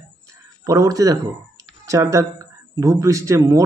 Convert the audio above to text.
পরবর্তী দেখো 4 দাগ, ভূপৃষ্ঠে মোট।